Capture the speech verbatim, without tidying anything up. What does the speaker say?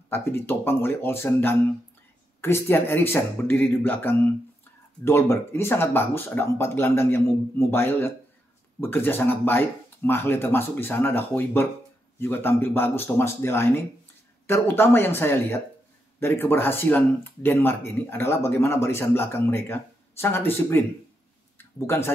Tapi ditopang oleh Olsen dan Christian Eriksen berdiri di belakang Dolberg. Ini sangat bagus, ada empat gelandang yang mobile ya, bekerja sangat baik. Mahle termasuk di sana, ada Højbjerg juga tampil bagus, Thomas Delaney. Terutama yang saya lihat dari keberhasilan Denmark ini adalah bagaimana barisan belakang mereka sangat disiplin. Bukan saja